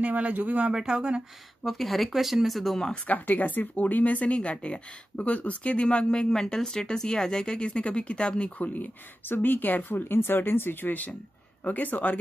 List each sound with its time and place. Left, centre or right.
0.0 s speech: right
1.6 s speech: centre
3.1 s a woman's voice: left